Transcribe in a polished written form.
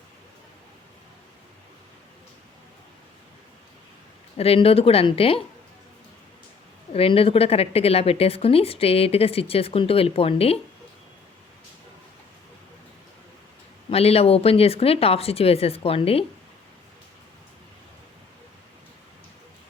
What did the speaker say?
రెండోది కూడా అంతే. రెండోది కూడా కరెక్ట్గా ఇలా పెట్టేసుకుని స్ట్రేట్గా స్టిచ్ చేసుకుంటూ వెళ్ళిపోండి. మళ్ళీ ఇలా ఓపెన్ చేసుకుని టాప్ స్టిచ్ వేసేసుకోండి.